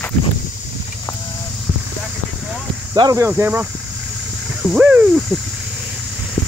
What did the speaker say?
That'll be on camera. Woo!